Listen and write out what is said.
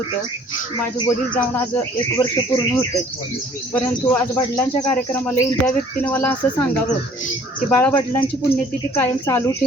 होतं. माझे वडील जाऊन आज एक वर्ष पूर्ण होतं, परंतु आज वडिलांच्या कार्यक्रमाला येऊन ज्या व्यक्तीने मला असं सांगावं की बाळा, वडिलांची पुण्यतिथी कायम चालू ठेव.